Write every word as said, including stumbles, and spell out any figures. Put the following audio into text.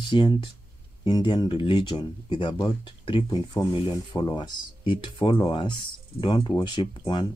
Ancient Indian religion with about three point four million followers. Its followers don't worship one.